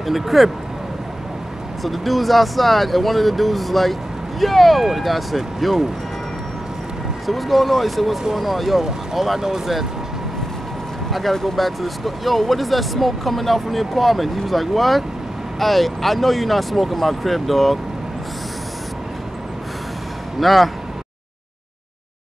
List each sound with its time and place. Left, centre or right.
0.0 s speech: centre
1.8 s speech: centre
7.2 s speech: centre
11.1 s speech: centre
20.3 s speech: centre